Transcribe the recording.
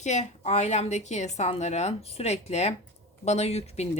Ki ailemdeki insanların sürekli bana yük bindirdiğini.